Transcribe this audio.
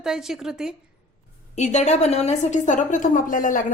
याची कृती. इदडा बनवण्यासाठी सर्वप्रथम आपल्याला लागणार.